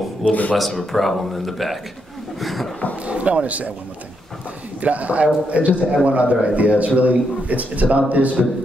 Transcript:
A little bit less of a problem than the back. I want to say one more thing. I just add one other idea. It's really, it's about this, but